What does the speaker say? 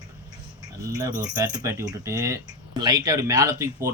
நல்லா அப்படி ஒரு பேட்டு பேட்டி விட்டுட்டு லைட்டாக அப்படி மேலே தூக்கி போட்டு.